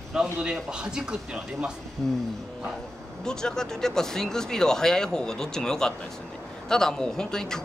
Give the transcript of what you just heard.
ラウンドでやっぱ弾くっていうのは出ますね。はい、どちらかというとやっぱスイングスピードは速い方がどっちも良かったですよね。ただもう本当に極